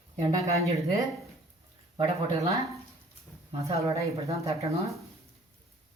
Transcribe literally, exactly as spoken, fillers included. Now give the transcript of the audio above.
எண்ணெய் காஞ்சிடுது, வடை போட்டுக்கலாம். மசாலா வடை இப்படி தான் தட்டணும்.